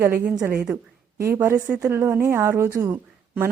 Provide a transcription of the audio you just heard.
కలిగించలేదు. ఈ పరిస్థితుల్లోనే ఆ రోజు మన